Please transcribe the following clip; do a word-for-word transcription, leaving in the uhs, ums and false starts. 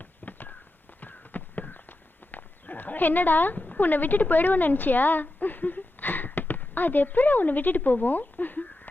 என்னடா உன்னை விட்டுட்டு போயிடுவோன்னு நினைச்சியா? அது எப்படி உன்னை விட்டுட்டு போவோம்?